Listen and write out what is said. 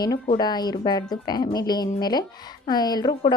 ಕೂಡ ಇರಬಾರ್ದು. ಫ್ಯಾಮಿಲಿ ಅಂದಮೇಲೆ ಎಲ್ಲರೂ ಕೂಡ.